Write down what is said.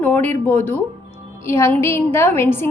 ನೋಡಿರ್ಬೋದು, ಈ ಅಂಗಡಿಯಿಂದ ಮೆಣಸಿನ.